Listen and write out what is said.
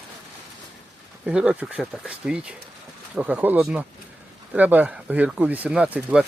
Огірочок ще так стоїть, трохи холодно. Треба огірку 18-20.